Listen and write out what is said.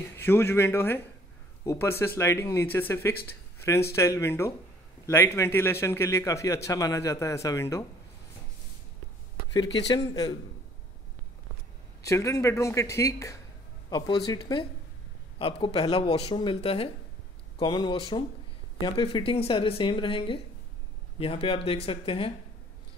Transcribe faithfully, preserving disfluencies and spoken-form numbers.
Huge window है, ऊपर से स्लाइडिंग, नीचे से fixed, French style window. Light ventilation के लिए काफ़ी अच्छा माना जाता है ऐसा विंडो। फिर kitchen children bedroom के ठीक अपोजिट में आपको पहला वॉशरूम मिलता है, कॉमन वॉशरूम। यहाँ पे फिटिंग सारे सेम रहेंगे, यहाँ पे आप देख सकते हैं।